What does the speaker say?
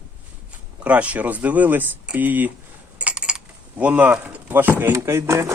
Краще роздивились її. Вона важкенька йде.